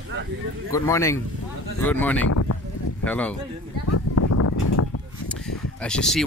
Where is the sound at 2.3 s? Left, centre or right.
Left.